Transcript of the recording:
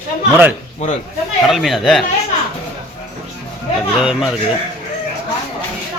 முரல். முரல். கடல் மீன் அது. விதவிதமாக இருக்குது.